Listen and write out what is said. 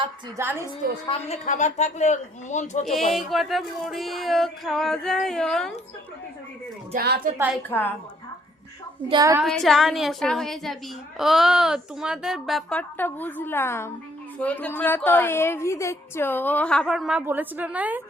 খাচ্ছি, জানিস তো, সামনে খাবার থাকলে মন ছোট করে। এই কটা মুড়ি খাওয়া যায় ও? যা আছে তাই খা। যা একটু চা নিয়ে এসো। হয়ে যাবি। ও, তোমাদের ব্যাপারটা বুঝলাম, তোমরা তো এভি দেখছো। ও আবার মা বলেছিল না।